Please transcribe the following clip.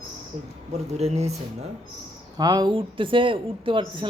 পরে ধরে নিয়েছেন না? হ্যাঁ, উঠতেছে, উঠতে পারতেছে।